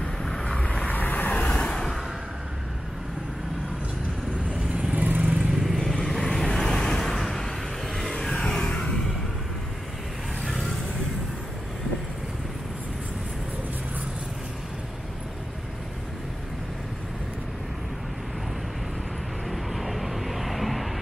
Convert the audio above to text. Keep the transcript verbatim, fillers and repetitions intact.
(no speech)